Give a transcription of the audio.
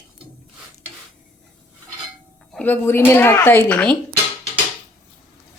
ಇವಾಗ ಉರಿ ಮೇಲೆ ಹಾಕ್ತಾ ಇದ್ದೀನಿ.